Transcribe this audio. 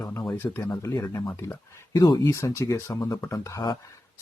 ವಹಿಸುತ್ತೆ ಅನ್ನೋದ್ರಲ್ಲಿ ಎರಡನೇ ಮಾತಿಲ್ಲ. ಇದು ಈ ಸಂಚಿಕೆಗೆ ಸಂಬಂಧಪಟ್ಟಂತಹ.